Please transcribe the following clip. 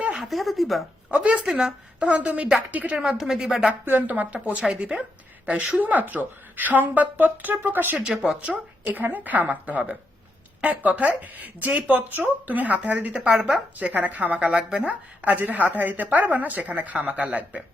আর হাতে হাতে দিবা? অবভিয়াসলি না। তখন তুমি ডাক টিকিটের মাধ্যমে দিবা, ডাক পিয়ন তোমারটা পৌঁছাই দিবে। তাই শুধুমাত্র সংবাদপত্র প্রকাশের যে পত্র, এখানে খাম আঁকতে হবে। এক কথায়, যেই পত্র তুমি হাতে হাতে দিতে পারবা সেখানে খামাকা লাগবে না, আর যেটা হাতে হাতে দিতে পারবা না সেখানে খামাকা লাগবে।